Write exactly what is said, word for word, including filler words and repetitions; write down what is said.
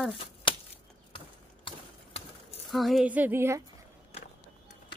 हाँ, यही से दिया।